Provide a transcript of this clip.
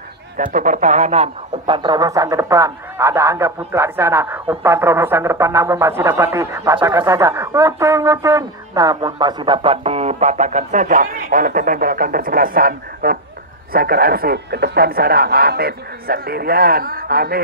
Jatuh pertahanan, umpan terobosan ke depan, ada Angga Putra di sana, umpan terobosan ke depan namun masih dapat dipatahkan saja. Ucing, namun masih dapat dipatahkan saja oleh pemain belakang dari sebelah Sakar FC. Ke depan sana Hamid sendirian, Hamid.